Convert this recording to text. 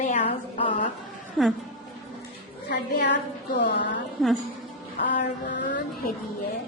Beyaz, ak, Hı. Tabiat, doğa, Hı. Armağan, hediye.